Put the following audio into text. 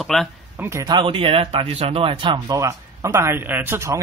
咧，咁其他嗰啲嘢咧大致上都係差唔多噶。咁但係出廠。